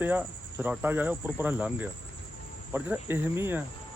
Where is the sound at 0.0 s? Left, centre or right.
Centre.